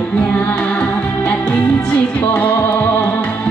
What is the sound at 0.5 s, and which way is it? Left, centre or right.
Music, left.